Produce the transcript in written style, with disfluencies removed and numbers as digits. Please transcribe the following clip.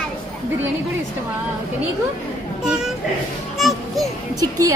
బిర్యానీ కూడా ఇష్టమా? ఓకే, నీకు? చిక్కీ.